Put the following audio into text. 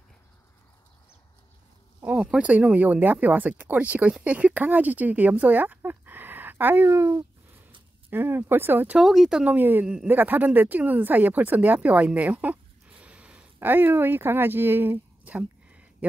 벌써 이놈이 요 내 앞에 와서 꼬리치고 있네. 이게 강아지지, 이게 염소야? 아유, 벌써 저기 있던 놈이 내가 다른 데 찍는 사이에 벌써 내 앞에 와 있네요. 아유, 이 강아지 참.